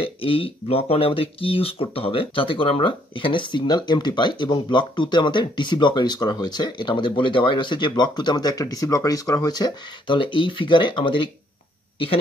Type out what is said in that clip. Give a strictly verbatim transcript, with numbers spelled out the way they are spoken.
এই ব্লক ওয়ানে আমাদের কি ইউজ করতে হবে যাতে করে আমরা এখানে সিগন্যাল এমটি পাই, এবং ব্লক টুতে আমাদের DC blocker use করা হয়েছে। এটা আমাদের বলে দেওয়াই রয়েছে যে ব্লক টুতে আমাদের একটা DC blocker use করা হয়েছে। তাহলে এই ফিগারে আমাদের এখানে।